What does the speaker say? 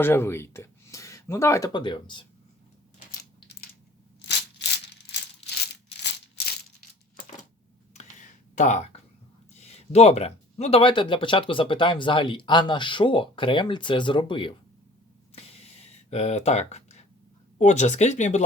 Вийти. Ну, давайте подивимося. Так. Добре. Ну, давайте для початку запитаємо взагалі, а на що Кремль це зробив? Так. Отже, скажіть мені, будь